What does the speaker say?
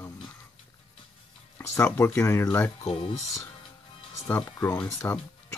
Stop working on your life goals. Stop growing. Stop.